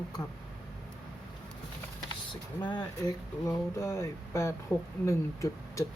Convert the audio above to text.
กับ sigma x เราได้ 861.7